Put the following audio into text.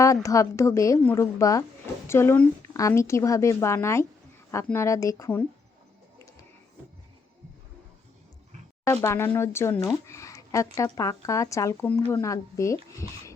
ধবধবে মুরব্বা। চলুন আমি কিভাবে বানাই আপনারা দেখুন। বানানোর জন্য একটা পাকা চাল কুমড়ো লাগবে।